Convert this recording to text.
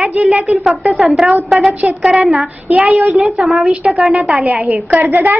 जिल्ह्यातील फक्त संत्रा उत्पादक शेतकऱ्यांना या योजनेत समाविष्ट करण्यात आले आहे. कर्जदार.